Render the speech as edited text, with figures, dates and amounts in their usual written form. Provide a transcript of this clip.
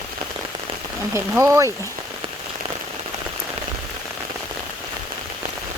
Em hên hôi.